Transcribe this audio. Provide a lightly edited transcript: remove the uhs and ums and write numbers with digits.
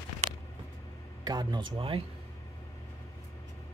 God knows why.